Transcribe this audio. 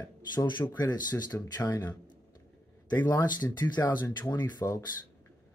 Social credit system, China. They launched in 2020, folks.